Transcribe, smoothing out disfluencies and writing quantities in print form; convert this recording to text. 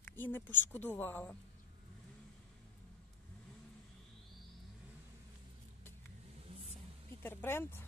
І не пошкодувала. Пітер Бренд.